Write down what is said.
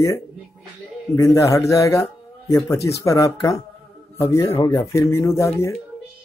ये बिंदा हट जाएगा। ये 25 पर आपका अब ये हो गया। फिर मीनू दाबिए।